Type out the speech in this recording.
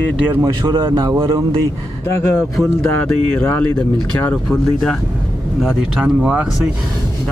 ډېر مشهوره ناور هم دی. دغه پل دا دی رالی د ملکیارو پل دی. دا د ټان مې واخیستی.